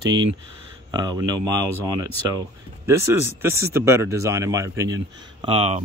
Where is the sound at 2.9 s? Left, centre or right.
Centre.